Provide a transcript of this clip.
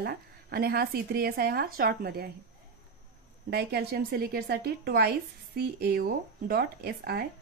आणि हा C3S आहे, हा शॉर्टमध्ये आहे. डायकॅल्शियम सिलिकेटसाठी twice CaO dot Si.